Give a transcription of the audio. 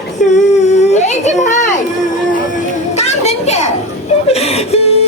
এই যে ভাই, কান্দেন কে?